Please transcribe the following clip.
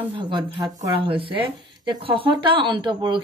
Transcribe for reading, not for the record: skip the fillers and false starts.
ভাগত ভাগ কৰা হৈছে যে খহটা অন্তঃপুৰুষ।